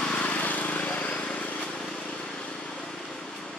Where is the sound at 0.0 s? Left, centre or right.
Left.